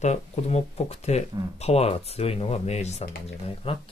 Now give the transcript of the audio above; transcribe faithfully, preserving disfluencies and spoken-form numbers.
子供っぽくてうん。パワーが強いのが明治さんなんじゃないかな。